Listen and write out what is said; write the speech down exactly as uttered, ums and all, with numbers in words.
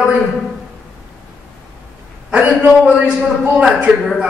Yelling. I didn't know whether he's gonna pull that trigger or not.